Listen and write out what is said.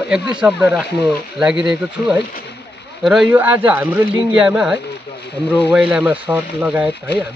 एक दुई शब्द राख्नु लागिरहेको छु है। र यो आज हाम्रो लिङ्गियामा है, हाम्रो वाइलामा सर लगायत है।